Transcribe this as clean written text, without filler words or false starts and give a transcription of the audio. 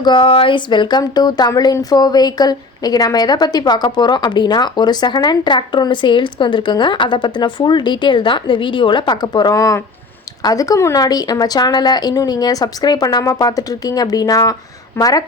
Guys, welcome to Tamil Info Vehicle. இன்றைக்கி நம்ம எதை பற்றி பார்க்க போகிறோம் அப்படின்னா, ஒரு second hand tractor ஒன்று சேல்ஸ்க்கு வந்திருக்குங்க. அதை பற்றின ஃபுல் டீட்டெயில் தான் இந்த வீடியோவில் பார்க்க போகிறோம். அதுக்கு முன்னாடி நம்ம சேனலை இன்னும் நீங்கள் சப்ஸ்கிரைப் பண்ணாமல் பார்த்துட்ருக்கீங்க அப்படின்னா.